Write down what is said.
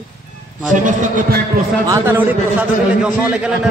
ସମସ୍ତଙ୍କ ପାଇଁ ପ୍ରସାଦ। Ma tale hudi prasad hudi le jom no lege le.